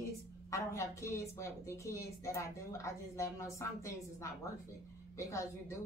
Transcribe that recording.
I don't have kids, but with the kids that I do, I just let them know some things is not worth it because you do.